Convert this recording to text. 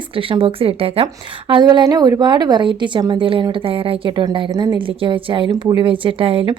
Description ബോക്സിൽ ഇട്ടേക്കാം. അതുപോലെ തന്നെ ഒരുപാട് വെറൈറ്റി ചമ്മന്തികൾ ഞാനിവിടെ തയ്യാറാക്കിയിട്ടുണ്ടായിരുന്നു. നെല്ലിക്ക വെച്ചായാലും പുളി വെച്ചിട്ടായാലും.